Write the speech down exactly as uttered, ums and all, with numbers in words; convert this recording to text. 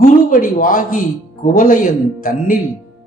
குருவடிவாகி குவலயந் தன்னில்.